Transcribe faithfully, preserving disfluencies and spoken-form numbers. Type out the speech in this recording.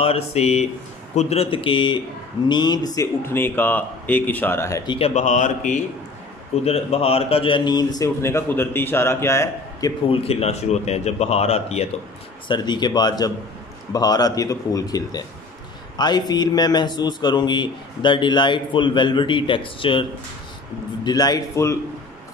से कुदरत के नींद से उठने का एक इशारा है, ठीक है। बहार की कुदरत, बहार का जो है नींद से उठने का कुदरती इशारा क्या है कि फूल खिलना शुरू होते हैं। जब बहार आती है तो सर्दी के बाद जब बहार आती है तो फूल खिलते हैं। I feel, मैं महसूस करूँगी, the delightful velvety texture, delightful।